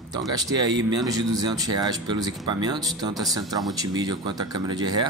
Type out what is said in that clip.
Então gastei aí menos de R$ 200 pelos equipamentos, tanto a central multimídia quanto a câmera de ré.